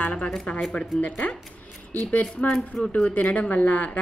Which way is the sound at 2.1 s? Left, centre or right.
Left.